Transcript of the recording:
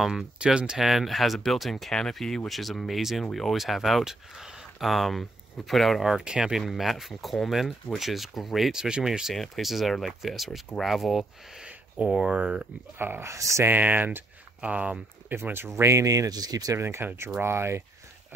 2010 has a built-in canopy, which is amazing. We always have out. We put out our camping mat from Coleman, which is great, especially when you're staying at places that are like this, where it's gravel or sand. If when it's raining, it just keeps everything kind of dry.